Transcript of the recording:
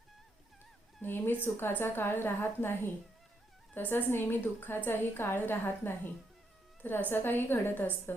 नेहमीच सुखाचा काळ राहत नाही, तसंच नेहमी दुःखाचाही काळ राहत नाही. तर असं काही घडत असतं.